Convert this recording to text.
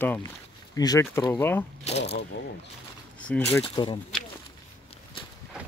Տան։ Ինժեկտորով, հա։ Հա, հա, բա ոնց։ Ինժեկտորում։